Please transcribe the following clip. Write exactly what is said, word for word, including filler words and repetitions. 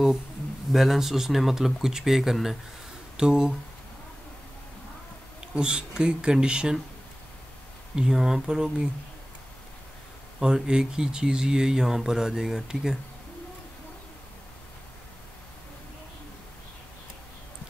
Balance उसने मतलब कुछ पे करना है, तो उसकी कंडीशन यहाँ पर होगी और एक ही चीज़ ये यहाँ पर आ जाएगा, ठीक है।